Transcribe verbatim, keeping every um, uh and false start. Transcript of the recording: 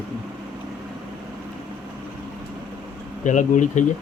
પહેલાં ગોળી ખાઈએ.